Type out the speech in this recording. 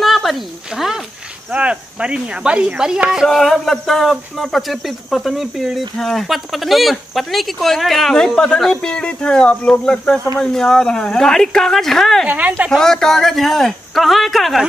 ना बरी, हाँ? हाँ, बरी नहीं आ, बरी, बरी आए। साहब, लगता है अपना पत्नी पीड़ित है। पत्नी की कोई क्या नहीं, पत्नी पीड़ित है आप लोग, लगता है समझ में आ रहा है। गाड़ी कागज है? हाँ, कागज है। कहाँ है कागज?